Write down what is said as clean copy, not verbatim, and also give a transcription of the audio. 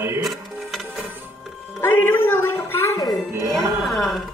You? Oh, you're doing it like a pattern. Yeah.